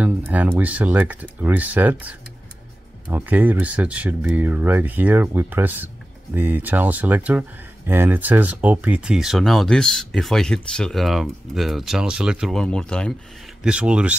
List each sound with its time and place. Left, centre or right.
0.0 s speech: centre